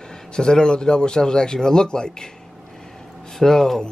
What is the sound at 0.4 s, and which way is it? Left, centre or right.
Speech, centre.